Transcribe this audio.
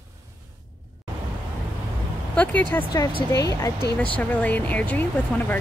Book your test drive today at Davis Chevrolet in Airdrie with one of our